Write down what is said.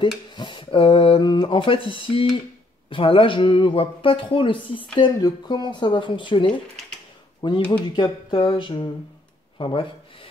En fait ici, enfin là je vois pas trop le système de comment ça va fonctionner au niveau du captage. Enfin bref.